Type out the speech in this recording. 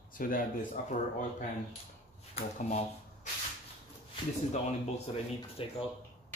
so that this upper oil pan will come off. This is the only bolts that I need to take out.